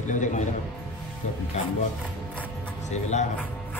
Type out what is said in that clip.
เร็วจักหน่อยนะครับ เพื่อเป็นการบ่เสียเวลาครับ